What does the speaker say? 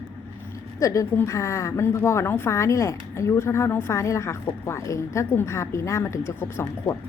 เกิดเดือนกุมภามันพอๆกับน้องฟ้านี่แหละ อายุเท่าๆน้องฟ้านี่แหละค่ะขวบกว่าเอง ถ้ากุมภาปีหน้ามาถึงจะครบ2 ขวบ